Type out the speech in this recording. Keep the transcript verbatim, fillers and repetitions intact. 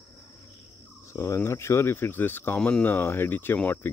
So I'm not sure if it's this common uh, Hedychium what we